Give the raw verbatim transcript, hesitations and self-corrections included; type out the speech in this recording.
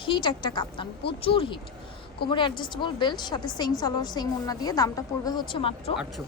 Hit একটা কাপ্তান, প্রচুর hit. কোমরে অ্যাডজাস্টেবল বেল্ট, সাথে সেম সালোয়ার, সেম ওড়না দিয়ে দামটা পড়বে হচ্ছে মাত্র আটশো।